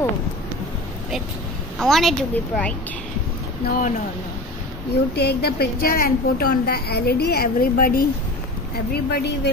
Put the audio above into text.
I want it to be bright. No, no, no. You take the picture and put on the LED. Everybody will.